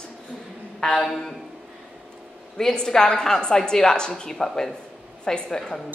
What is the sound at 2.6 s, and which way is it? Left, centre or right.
Speech, centre.